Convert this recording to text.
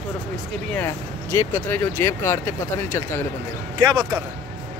तो इसके भी हैं जेब कतरे, जो जेब काटते पता भी नहीं चलता अगले बंदे का। क्या बात कर रहे हैं?